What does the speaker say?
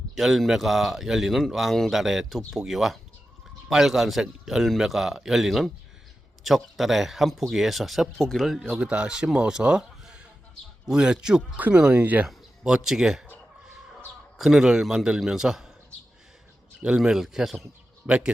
열매가 열리는 왕달의 두 포기와 빨간색 열매가 열리는 적달의 한 포기에서 세 포기를 여기다 심어서 위에 쭉 크면은 이제 멋지게 그늘을 만들면서 열매를 계속 맺게.